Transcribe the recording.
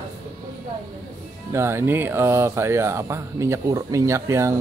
Nah, ini kayak apa? Minyak yang